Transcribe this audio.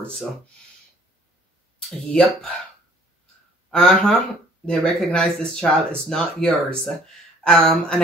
So, yep. Uh-huh. They recognize this child is not yours. And